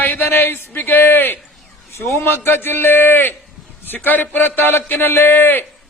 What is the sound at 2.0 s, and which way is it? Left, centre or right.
Speech, left.